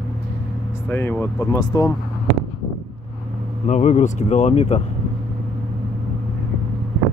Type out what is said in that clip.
Стоим вот под мостом на выгрузке доломита.